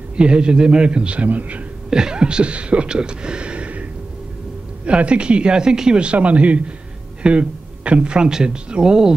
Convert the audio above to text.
He hated the Americans so much. It was a sort of, I think he was someone who confronted all